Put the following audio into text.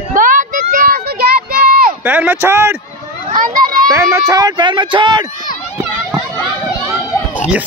बहुत उसको गैप दे। पैर मत छोड़, अंदर पैर मत छोड़, पैर मत छोड़। यस।